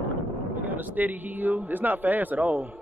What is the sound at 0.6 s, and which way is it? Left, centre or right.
Speech, right.